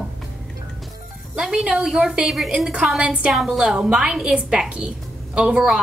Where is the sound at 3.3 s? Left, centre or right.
Centre.